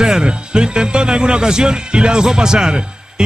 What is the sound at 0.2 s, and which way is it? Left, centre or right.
A man's voice, right.